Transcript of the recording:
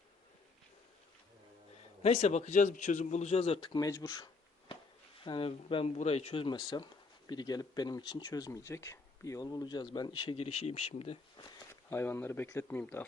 Neyse bakacağız, bir çözüm bulacağız artık mecbur. Yani ben burayı çözmezsem biri gelip benim için çözmeyecek. Bir yol bulacağız. Ben işe girişeyim şimdi. Hayvanları bekletmeyeyim daha.